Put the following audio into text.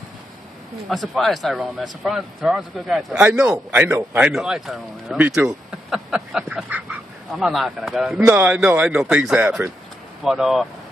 I'm surprised Tyrone, man. Tyrone's a good guy. Tyrone. I know. I like Tyrone, you know? Me too. I'm not knocking. I got. No, I know. Things happen. But.